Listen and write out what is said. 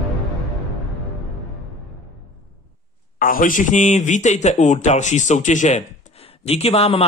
Ahoj všichni, vítejte u další soutěže. Díky vám má